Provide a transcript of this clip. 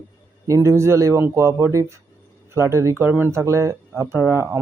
Individual এবং cooperative ফ্ল্যাটের requirement থাকলে আপনারা।